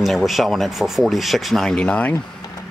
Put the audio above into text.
And they were selling it for $46.99.